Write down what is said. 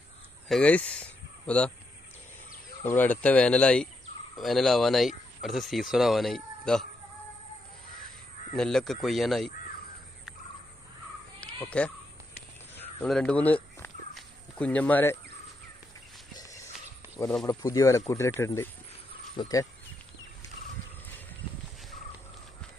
High guys, ഇതാ നമ്മുടെ അടുത്ത വേനലാവാനായി, അടുത്ത സീസൺ ആവാനായി. ഇതാ നെല്ലൊക്കെ കൊയ്യാനായി. ഓക്കെ, നമ്മൾ 2-3 കുഞ്ഞന്മാരെ ഇവിടെ നമ്മുടെ പുതിയ വലക്കൂട്ടിലിട്ടിട്ടുണ്ട്. ഓക്കെ.